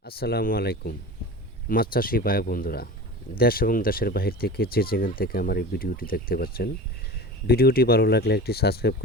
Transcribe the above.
আসসালামু আলাইকুম মাছ চাষি ভাই বন্ধুরা, দেশ এবং দেশের বাহির থেকে যে যেখান থেকে আমার এই ভিডিওটি দেখতে পাচ্ছেন, ভিডিওটি ভালো লাগলে একটি সাবস্ক্রাইব।